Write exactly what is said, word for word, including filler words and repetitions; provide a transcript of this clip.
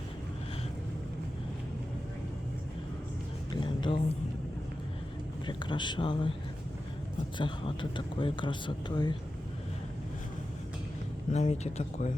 Для дому прикрашали оце хату такою красотою. Навіть і такою.